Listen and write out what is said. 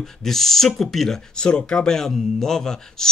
de Sucupira. Sorocaba é a nova